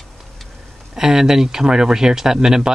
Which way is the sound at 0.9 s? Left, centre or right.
Centre.